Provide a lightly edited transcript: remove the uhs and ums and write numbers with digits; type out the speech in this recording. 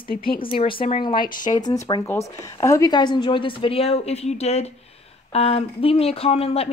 The Pink Zebra Simmering Light Shades and Sprinkles. I hope you guys enjoyed this video. If you did, leave me a comment. Let me